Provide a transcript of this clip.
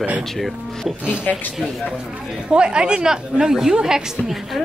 Mad at you. He hexed me. What? I did not. No, you hexed me.